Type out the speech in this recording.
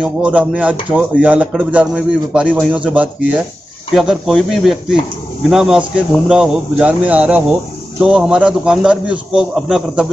को। और हमने आज यहाँ लक्कड़ बाजार में भी व्यापारी भाइयों से बात की है कि अगर कोई भी व्यक्ति बिना मास्क के घूम रहा हो, बाजार में आ रहा हो, तो हमारा दुकानदार भी उसको अपना कर्तव्य।